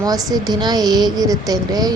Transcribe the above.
ಅಮಾವಾಸ್ಯೆ ದಿನ ಹೇಗಿರುತ್ತೆ ಅಂದರೆ.